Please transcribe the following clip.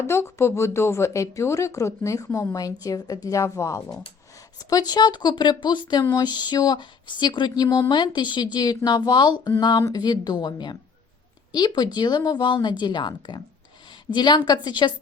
Побудови епюри крутних моментів для валу. Спочатку припустимо, що всі крутні моменти, що діють на вал, нам відомі. І поділимо вал на ділянки. Ділянка – це частина.